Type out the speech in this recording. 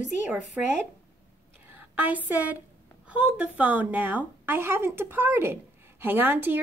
Susie or Fred? I said, hold the phone now. I haven't departed. Hang on to your